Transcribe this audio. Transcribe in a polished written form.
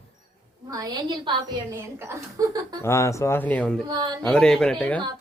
మా ఏంజిల్ పాప ఇంకా. సుహాసిని ఉంది. అందరూ అయిపోయినట్టుగా.